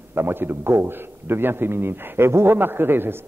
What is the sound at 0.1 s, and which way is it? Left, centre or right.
A man's voice, right.